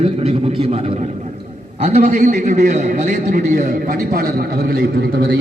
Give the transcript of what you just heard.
மிக முக்கியமானவர்கள். அந்த வகையில் எங்களுடைய வலயத்தினுடைய பணிப்பாளர் அவர்களை பொறுத்தவரை.